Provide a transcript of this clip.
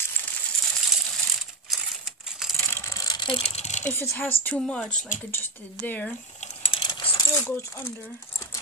Like, if it has too much, like it just did there, it still goes under.